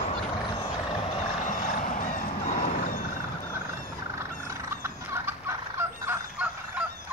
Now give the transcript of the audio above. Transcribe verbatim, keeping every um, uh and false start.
(no speech)